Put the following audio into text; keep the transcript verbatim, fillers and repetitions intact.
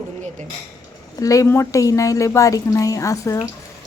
घेते. लय मोठंही नाही, लय बारीक नाही असं.